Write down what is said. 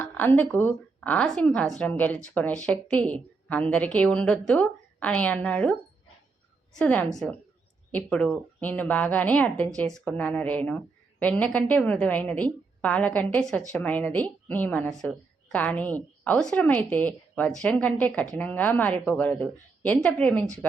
అందుకు ఆ సింహాసనం గెలుచుకునే శక్తి అందరికీ ఉండొద్దు అని అన్నాడు సుధాంశు. ఇప్పుడు నిన్ను బాగానే అర్థం చేసుకున్నాను రేణు. వెన్న కంటే మృదువైనది, పాల కంటే స్వచ్ఛమైనది నీ మనసు. కానీ అవసరమైతే వజ్రం కంటే కఠినంగా మారిపోగలదు. ఎంత ప్రేమించగలవు?